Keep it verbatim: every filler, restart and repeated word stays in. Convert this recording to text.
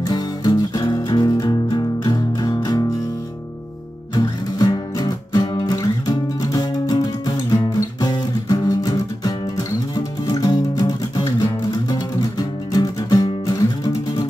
(no speech)